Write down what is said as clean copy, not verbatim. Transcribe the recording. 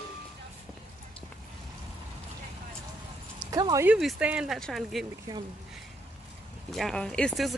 Come on, you be standing out trying to get in the camera. Y'all, it's 6.